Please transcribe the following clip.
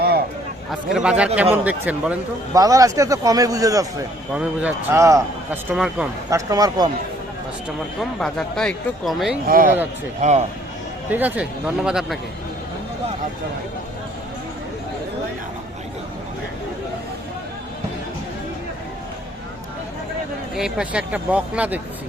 আজকের বাজার কেমন দেখছেন বলেন তো? বাজার আজকে তো কমে বুঝে যাচ্ছে। কমে বোঝাচ্ছে। হ্যাঁ। কাস্টমার কম। কাস্টমার কম। কাস্টমার কম, বাজারটা একটু কমেই বোঝা যাচ্ছে। হ্যাঁ। ঠিক আছে, ধন্যবাদ আপনাকে। এই পাশে একটা বকনা দেখছি।